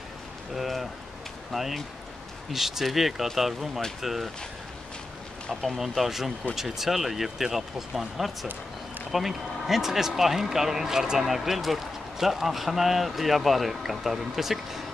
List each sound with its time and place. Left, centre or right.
0.6 s speech: centre
5.5 s speech: centre
5.8 s speech: centre